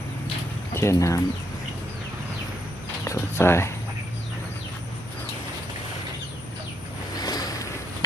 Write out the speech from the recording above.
แช่น้ำ สวนทราย